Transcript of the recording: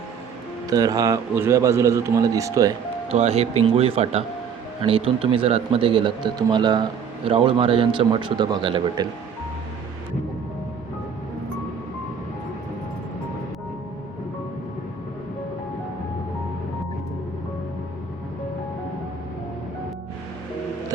तर हा उजव्या बाजूला जो तुम्हाला दिसतो आहे तो आहे पिंगुळी फाटा आणि इथून तुम्ही जर आतमध्ये गेलात तर तुम्हाला राऊळ महाराजांचं मठसुद्धा बघायला भेटेल.